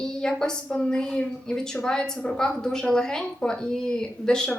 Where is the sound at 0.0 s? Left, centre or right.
Centre.